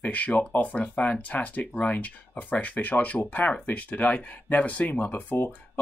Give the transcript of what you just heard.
Fish shop offering a fantastic range of fresh fish. I saw parrotfish today, never seen one before.